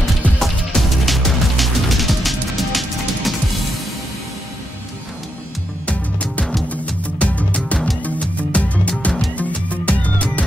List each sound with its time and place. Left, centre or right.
0.4 s music: centre
6.7 s music: left